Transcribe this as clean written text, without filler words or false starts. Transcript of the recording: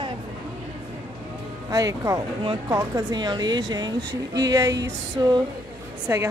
Aí, uma cocazinha ali, gente. E é isso. Segue a